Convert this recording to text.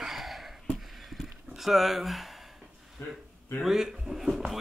So we.